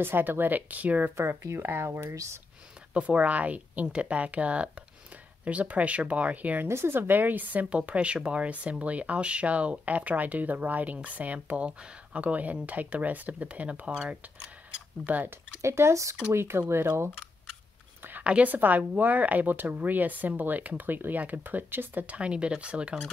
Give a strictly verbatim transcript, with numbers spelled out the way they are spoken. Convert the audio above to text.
Just had to let it cure for a few hours before I inked it back up. There's a pressure bar here, and this is a very simple pressure bar assembly. I'll show after I do the writing sample. I'll go ahead and take the rest of the pen apart, but it does squeak a little. I guess if I were able to reassemble it completely, I could put just a tiny bit of silicone